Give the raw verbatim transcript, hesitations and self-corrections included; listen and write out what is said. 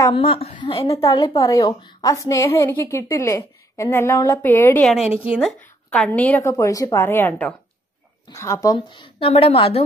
അമ്മ എന്നെ തള്ളി പറയോ, ആ സ്നേഹം എനിക്ക് കിട്ടില്ലേ എന്നെല്ലാം ഉള്ള പേടിയാണ് എനിക്കിന്ന് കണ്ണീരൊക്കെ പൊഴിച്ച് പറയാം കേട്ടോ. അപ്പം നമ്മുടെ മധു.